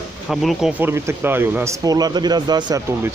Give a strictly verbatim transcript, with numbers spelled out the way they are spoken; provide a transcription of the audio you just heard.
Ha, bunun konforu bir tık daha iyi oluyor. Ha, sporlarda biraz daha sert olduğu için.